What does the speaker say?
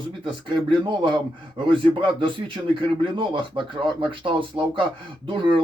Розумієте, з кремлінологом розібрати, досвідчений кремлінолог на кшталт Славка дуже.